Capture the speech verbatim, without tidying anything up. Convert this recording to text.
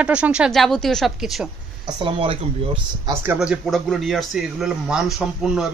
সংসার যাবতীয় সবকিছু। আসসালামু আলাইকুম ভিউয়ার্স, আজকে আমরা যে প্রোডাক্টগুলো নিয়ে আসছি এগুলো হলো মান সম্পূর্ণ।